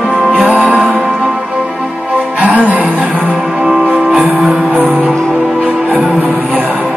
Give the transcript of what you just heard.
Hallelujah.